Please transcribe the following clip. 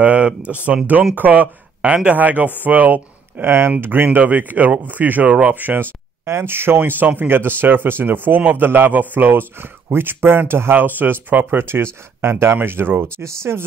Sundhnúka and the Hagafell and Grindavik fissure eruptions, and showing something at the surface in the form of the lava flows, which burned the houses, properties, and damaged the roads. It seems